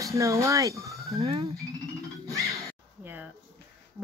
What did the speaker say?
Snow White. Yeah.